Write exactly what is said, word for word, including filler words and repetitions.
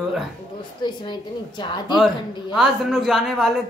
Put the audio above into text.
दोस्तों इसमें इतनी ज्यादा ठंडी है। आज हम लोग जाने वाले।